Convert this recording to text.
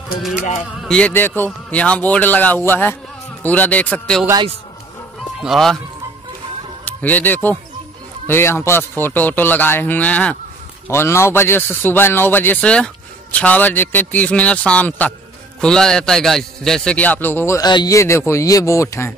मिल जाए। ये देखो यहाँ बोर्ड लगा हुआ है, पूरा देख सकते हो गाइस। और ये देखो ये यहाँ पर फोटो वोटो लगाए हुए हैं। और 9 बजे से, सुबह 9 बजे से 6 बजे के 30 मिनट शाम तक खुला रहता है गाइस। जैसे कि आप लोगों को ये देखो ये बोट है।